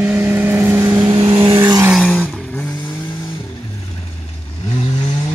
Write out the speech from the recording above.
(no speech)